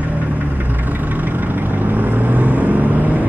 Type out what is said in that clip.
(no speech)